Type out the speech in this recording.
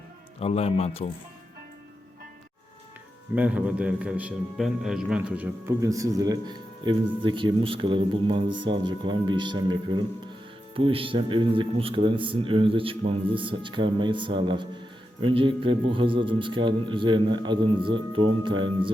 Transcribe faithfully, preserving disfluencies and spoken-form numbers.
Allah'a emanet olun. Merhaba değerli kardeşlerim, ben Ercüment Hoca. Bugün sizlere evinizdeki muskaları bulmanızı sağlayacak olan bir işlem yapıyorum. Bu işlem evinizdeki muskaların sizin önünüze çıkmanızı çıkarmayı sağlar. Öncelikle bu hazırladığımız kağıdın üzerine adınızı, doğum tarihinizi